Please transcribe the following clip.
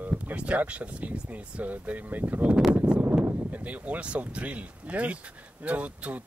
Construction business, they make roads and so on, and they also drill deep to